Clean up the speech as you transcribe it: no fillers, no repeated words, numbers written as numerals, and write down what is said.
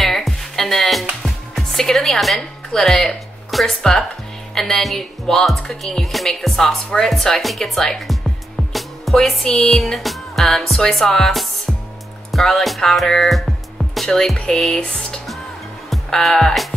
There, and then stick it in the oven, let it crisp up, and then while it's cooking, you can make the sauce for it. So I think it's like hoisin, soy sauce, garlic powder, chili paste. I